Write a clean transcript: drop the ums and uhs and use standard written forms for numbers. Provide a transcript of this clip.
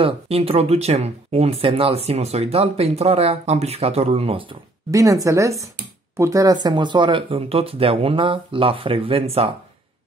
Introducem un semnal sinusoidal pe intrarea amplificatorului nostru. Bineînțeles, puterea se măsoară întotdeauna la frecvența